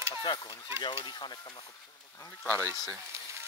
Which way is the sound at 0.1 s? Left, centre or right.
Left.